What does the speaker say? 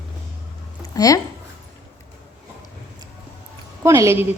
હે, કોણે લઈ દીધી?